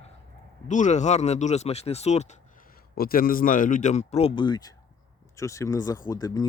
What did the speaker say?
Дуже гарний, дуже смачний сорт. От я не знаю, людям пробують, щось їм не заходить. Мені.